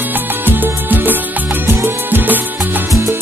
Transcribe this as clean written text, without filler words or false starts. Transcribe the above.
(no speech)